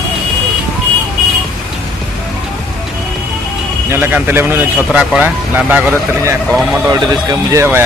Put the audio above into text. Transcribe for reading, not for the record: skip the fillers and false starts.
ᱧᱮᱞ ᱠᱟᱱ ᱛᱟᱞᱮ ᱩᱱᱤ ᱪᱷᱚᱛᱨᱟ ᱠᱚᱲᱟ ᱞᱟᱸᱫᱟ ᱜᱚᱫᱮᱫ ᱛᱟᱹᱞᱤᱧᱟ, ᱠᱚᱢ ᱫᱚ ᱟᱹᱰᱤ ᱨᱟᱹᱥᱠᱟᱹ ᱵᱩᱡᱷᱟᱹᱜᱼᱟ ᱵᱟᱭᱟ᱾